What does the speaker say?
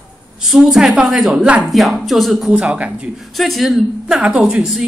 蔬菜放太久烂掉就是枯草杆菌，所以其实纳豆菌是。